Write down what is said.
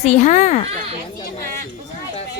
45